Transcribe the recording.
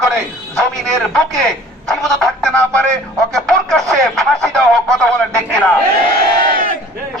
করে জমিনের বুকে জীবিত থাকতে না পারে, ওকে প্রকাশ্যে ফাঁসি দেওয়া হোক। কথা বলেন ঠিক কিনা?